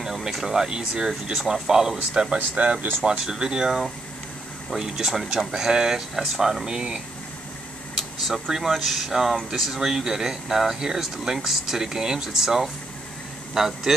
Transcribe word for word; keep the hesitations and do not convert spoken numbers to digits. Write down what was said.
It'll make it a lot easier if you just want to follow it step by step, just watch the video, or you just want to jump ahead, that's fine with me. So pretty much um, this is where you get it. Now here's the links to the games itself. Now this